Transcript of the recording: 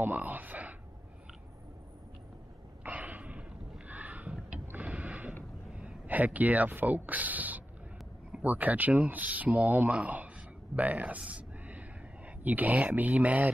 Smallmouth. Heck yeah, folks. We're catching smallmouth bass. You can't be mad.